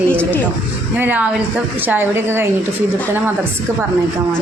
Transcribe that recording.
കേട്ടോ. ഇങ്ങനെ രാവിലത്തെ ചായ കുടിയൊക്കെ കഴിഞ്ഞിട്ട് ഫിദുട്ടനെ മദ്രസക്ക് പറഞ്ഞേക്കാൻ വേണ്ടി.